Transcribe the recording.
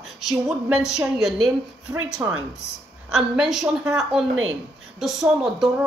She would mention your name 3 times and mention her own name, the son or daughter.